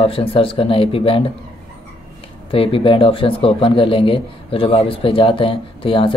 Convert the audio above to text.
Option search करना है AP band. तो AP band options को ओपन कर लेंगे और जब आप इस पर जाते हैं तो यहाँ से।